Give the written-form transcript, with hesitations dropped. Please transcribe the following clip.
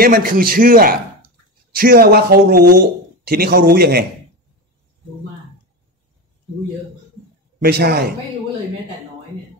นี่มันคือเชื่อว่าเขารู้ ทีนี้เขารู้ยังไง รู้มาก รู้เยอะ ไม่ใช่ ไม่รู้เลยแม้แต่น้อยเนี่ย